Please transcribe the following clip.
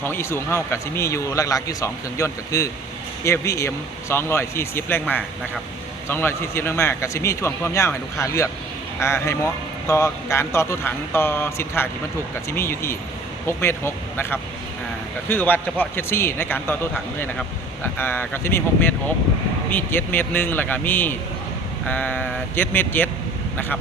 ของอีซูซุเฮาก็สิมีอยู่หลักๆอยู่2เครื่องยนต์ก็คือ FVM 240 แรงม้านะครับ240 แรงม้าก็สิมีช่วงความยาวให้ลูกค้าเลือกให้เหมาะต่อการต่อตัวถังต่อสินค้าที่บรรทุกก็สิมีอยู่ที่6เมตร6นะครับ ก็คือวัดเฉพาะเชสซี่ในการต่อตัวถังเลยนะครับ ก็สิมี6เมตร6มี7เมตร1แล้วก็มี7เมตร7นะครับ